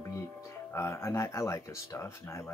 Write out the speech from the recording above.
And I like his stuff, and I